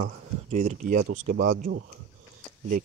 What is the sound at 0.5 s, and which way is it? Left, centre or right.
Speech, right.